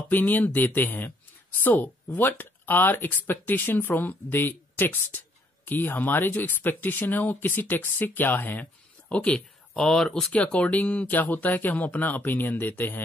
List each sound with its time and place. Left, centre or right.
0.1 s speech: left
9.1 s speech: left
9.8 s speech: centre
10.3 s speech: left